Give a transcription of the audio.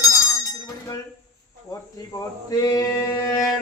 திருவடிகள் போற்றி போற்றி.